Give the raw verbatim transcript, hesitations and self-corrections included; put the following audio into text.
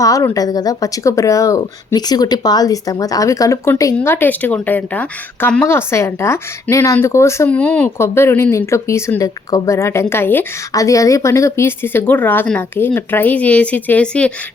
పాలు ఉంటుంది కదా, పచ్చి కొబ్బరి మిక్సీ కొట్టి పాలు తీస్తాం కదా, అవి కలుపుకుంటే ఇంకా టేస్టీగా ఉంటాయంట, కమ్మగా వస్తాయంట. నేను అందుకోసము కొబ్బరి ఉండింది ఇంట్లో, పీసు ఉండే కొబ్బరి టెంకాయ, అది అదే పనిగా పీస్ తీసే కూడా రాదు నాకు. ఇంకా ట్రై చేసి చేసి.